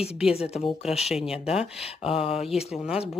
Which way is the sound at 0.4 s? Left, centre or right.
Left.